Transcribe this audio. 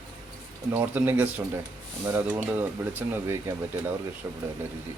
North Indian guest ഉണ്ട്, അന്നേരം അതുകൊണ്ട് വെളിച്ചെണ്ണ ഉപയോഗിക്കാൻ പറ്റില്ല, അവർക്ക് ഇഷ്ടപ്പെടില്ല രുചി.